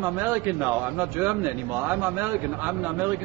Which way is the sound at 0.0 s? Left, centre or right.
Right.